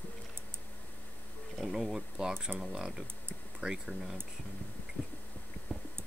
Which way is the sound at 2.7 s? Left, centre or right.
Centre.